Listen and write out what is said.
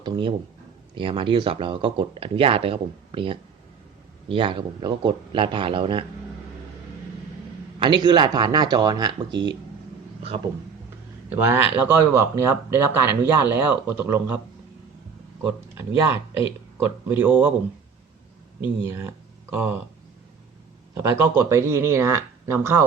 ตรงนี้ครับผมเนี่ยมาที่โทรศัพท์เราก็กดอนุญาตไปครับผมนี่ฮะ อนุญาตครับผมแล้วก็กดรหัสผ่านเรานะ อันนี้คือรหัสผ่านหน้าจอนะฮะเมื่อกี้ ครับผม เห็นไหมฮะแล้วก็บอกเนี่ยครับได้รับการอนุญาตแล้วกดตกลงครับ กดอนุญาตเอ้ยกดวิดีโอครับผม นี่นะฮะก็ ต่อไปก็กดไปที่นี่นะฮะนำเข้า